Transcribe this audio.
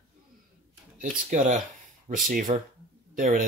It's got a receiver. There it is.